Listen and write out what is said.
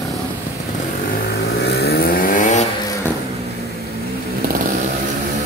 (no speech)